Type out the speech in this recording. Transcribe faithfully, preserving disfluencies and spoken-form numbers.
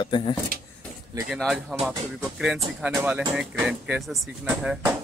जाते हैं, लेकिन आज हम आप सभी को क्रेन सिखाने वाले हैं। क्रेन कैसे सीखना है।